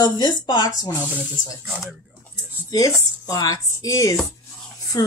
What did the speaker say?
So this box, I want to open it this way. Oh, there we go. Yes. This box is from